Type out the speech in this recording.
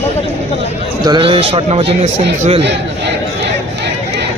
দলের হয়ে শট নেওয়ার জন্য এসেছেন জুয়েল।